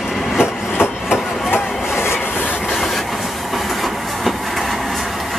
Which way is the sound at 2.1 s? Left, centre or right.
Left.